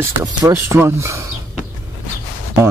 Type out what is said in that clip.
It's the first one.